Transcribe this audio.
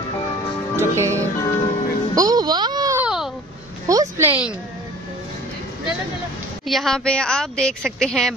Okay. Oh wow, who's playing? यहाँ पे आप देख सकते हैं।